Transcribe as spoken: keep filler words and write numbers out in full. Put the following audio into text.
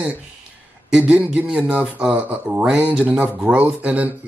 It didn't give me enough uh, range and enough growth. And then